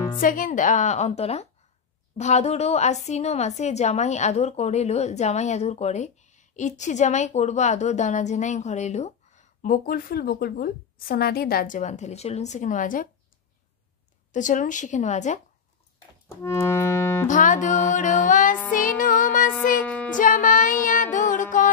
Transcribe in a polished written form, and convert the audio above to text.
Second Antara, ভাদর আশ্বিন মাসে জামাই আদর করেলো, জামাই আদর করে, ইচ্ছে জামাই করবো আদর, দানা জেনাই ঘরেলো, বকুল ফুল বকুল ফুল সোনা দিয়ে দাহ্য বান্ধালি। চলুন শিখে নেওয়া যাক। তো চলুন শিখে নেওয়া যাক। ভাদর আশ্বিন মাসে জামাই আদর।